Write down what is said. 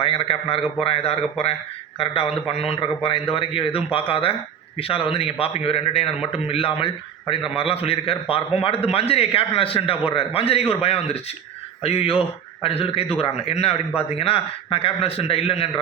பயங்கர கேப்டனாக இருக்க போகிறேன், இதாக இருக்க போகிறேன், கரெக்டாக வந்து பண்ணணுன்னு இருக்க போகிறேன். இந்த வரைக்கும் எதுவும் பார்க்காத விஷாலை வந்து நீங்கள் பார்ப்பீங்க, ஒரு என்டர்டெய்னர் மட்டும் இல்லாமல் அப்படின்ற மாதிரிலாம் சொல்லியிருக்காரு. பார்ப்போம். அடுத்து மஞ்சரியை கேப்டன் அசிஸ்டண்ட்டாக போடுறாரு. மஞ்சரிக்கு ஒரு பயம் வந்துருச்சு, ஐயோ அப்படின்னு சொல்லி கை தூக்குறாங்க. என்ன அப்படின்னு பார்த்தீங்கன்னா, நான் கேப்டன் அசிஸ்டண்ட்டாக இல்லைங்கன்ற.